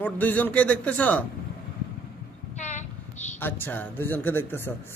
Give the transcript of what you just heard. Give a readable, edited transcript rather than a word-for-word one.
মোট দুইজনকে দেখতেছ? হ্যাঁ। আচ্ছা, দুইজনকে দেখতেছ।